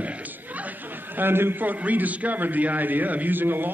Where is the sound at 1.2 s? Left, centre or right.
Right.